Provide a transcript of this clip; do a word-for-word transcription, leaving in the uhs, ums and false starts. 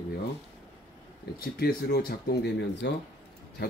고요. 지피에스로 작동되면서.